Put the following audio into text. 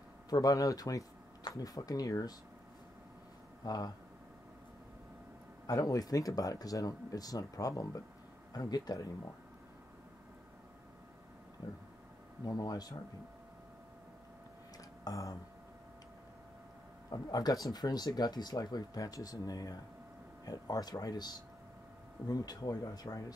For about another 20 fucking years. I don't really think about it because it's not a problem, but I don't get that anymore. They're normalized heartbeat. I've got some friends that got these LifeWave patches and they had arthritis, rheumatoid arthritis.